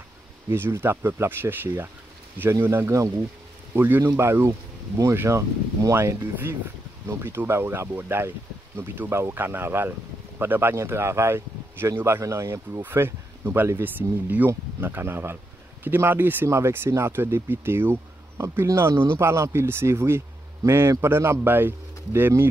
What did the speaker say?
Rezilta pèp la ap chèche a. Jèn yo nan grangou, olye nou ba yo bon jan mwayen de viv, nou pito ba yo rabòday, nou pito ba yo kanaval. Pandan pa gen travay, jèn yo pa jwenn anyen pou yo fè, nou pral envesti milyon nan kanaval. Kite m adrese m avèk senatè, depite yo, anpil nan nou, nou pale anpil se vre, men pandan n ap bay dè milyon.